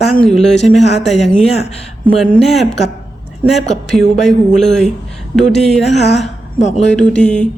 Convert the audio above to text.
ตั้งอยู่เลยใช่ไหมคะ แต่อย่างเงี้ยเหมือนแนบกับผิวใบหูเลย ดูดีนะคะ บอกเลยดูดี